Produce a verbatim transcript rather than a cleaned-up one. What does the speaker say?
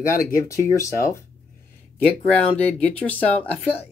You gotta give to yourself. Get grounded. Get yourself. I feel.